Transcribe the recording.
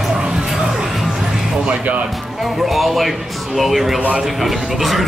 Oh my God. We're all like slowly realizing how difficult this is going